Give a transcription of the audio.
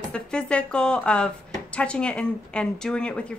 It's the physical of touching it and doing it with your